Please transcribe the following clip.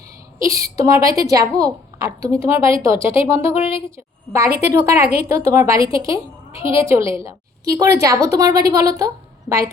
ইস, তোমার বাড়িতে যাব আর তুমি তোমার বাড়ির দরজাটাই বন্ধ করে রেখেছো। বাড়িতে ঢোকার আগেই তো তোমার বাড়ি থেকে ফিরে চলে এলাম। কি করে যাব তোমার বাড়ি বলো তো? বাড়িতে।